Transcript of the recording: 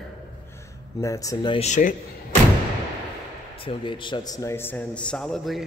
And that's in nice shape. Tailgate shuts nice and solidly.